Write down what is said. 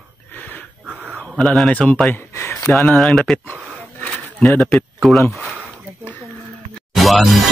Wala na sumpay. Daan na lang dapit. Niya dapit kulang. One.